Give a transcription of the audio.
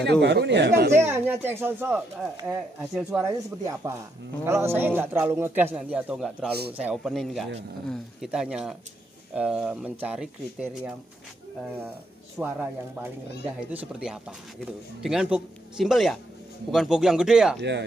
Baru nih ya. Ini kan saya hanya cek sosok hasil suaranya seperti apa. Kalau saya nggak terlalu ngegas nanti atau nggak terlalu saya openin nggak. Kita hanya mencari kriteria suara yang paling rendah itu seperti apa gitu. Dengan box simple ya, bukan box yang gede ya.